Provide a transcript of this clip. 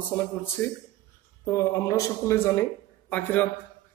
আলোচনা করছি। তো আমরা সকলে জানি আখিরাত।